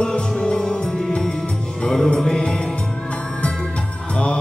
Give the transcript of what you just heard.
স্মরণে।